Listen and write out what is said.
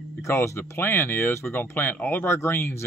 Because the plan is we're going to plant all of our greens